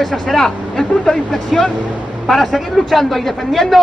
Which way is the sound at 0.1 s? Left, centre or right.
Centre.